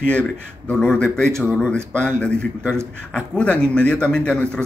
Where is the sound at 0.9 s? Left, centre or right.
Centre.